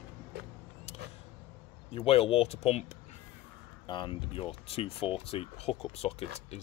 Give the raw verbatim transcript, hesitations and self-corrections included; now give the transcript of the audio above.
Your whale water pump and your two forty hookup socket is.